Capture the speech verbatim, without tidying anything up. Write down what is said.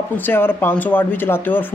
आप उससे अगर पाँच सौ वाट भी चलाते हो और।